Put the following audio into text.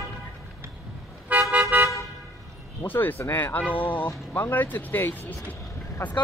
面白いですよね。バングラデシュ来て、助か